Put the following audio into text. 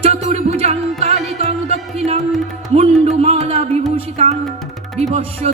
চতুর্ভুজাং কালিকং দক্ষিণাং Mundumala বিভূষিতাং বিভস্য।